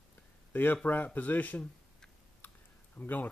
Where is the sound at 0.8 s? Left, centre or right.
Left.